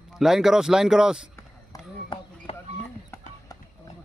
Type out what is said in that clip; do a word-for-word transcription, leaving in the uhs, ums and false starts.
Line cross, line cross.